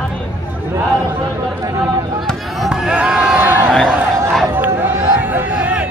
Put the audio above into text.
Nice.